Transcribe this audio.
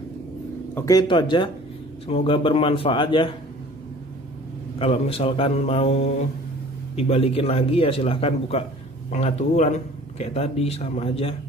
Oke, itu aja. Semoga bermanfaat ya. Kalau misalkan mau dibalikin lagi ya silahkan buka pengaturan kayak tadi, sama aja.